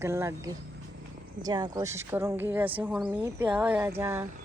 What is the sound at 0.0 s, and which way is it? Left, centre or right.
Speech, centre.